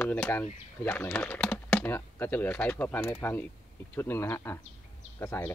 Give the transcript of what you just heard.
มือในการขยับหน่อยฮะ เนี่ยก็จะเหลือไซส์พ่อพันธุ์แม่พันธุ์อีกชุดหนึ่งนะฮะอ่ะ ก็ใส่เลย